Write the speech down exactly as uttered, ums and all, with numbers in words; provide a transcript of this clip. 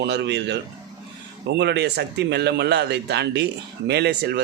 உணர்வீர்கள். உங்களுடைய சக்தி மெல்ல மெல்ல அதை தாண்டி மேலே செல்வ.